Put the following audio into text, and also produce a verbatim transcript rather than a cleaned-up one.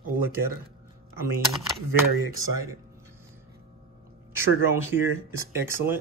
Look at her. I mean, very excited. Trigger on here is excellent.